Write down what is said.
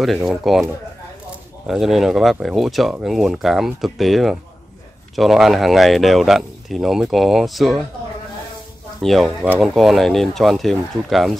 Để cho con rồi. Đấy, cho nên là các bác phải hỗ trợ cái nguồn cám thực tế mà cho nó ăn hàng ngày đều đặn thì nó mới có sữa nhiều. Và con này nên cho ăn thêm một chút cám.